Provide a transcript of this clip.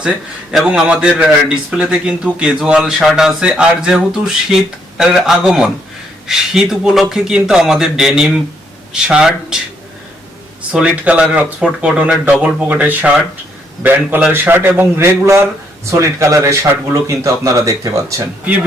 এবং আমাদের ডিসপ্লেতে কিন্তু ক্যাজুয়াল শার্ট আছে। আর যেহেতু শীতের আগমন, শীত উপলক্ষে কিন্তু আমাদের denim shirt, solid কালারের অক্সফোর্ড কটনের ডবল পকেটের শার্ট, ব্যান্ড কলারের শার্ট এবং রেগুলার সলিড কালারের শার্টগুলো কিন্তু আপনারা দেখতে পাচ্ছেন। প্রিয়।